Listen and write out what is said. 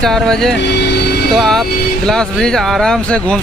4 बजे, तो आप ग्लास ब्रिज आराम से घूम।